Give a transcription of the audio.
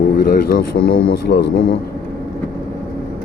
Bu virajdan sonra olması lazım ama.